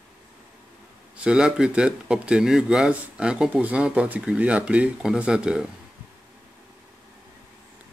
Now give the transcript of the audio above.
Cela peut être obtenu grâce à un composant particulier appelé condensateur.